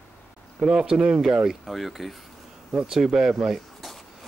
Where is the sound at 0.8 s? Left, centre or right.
Right.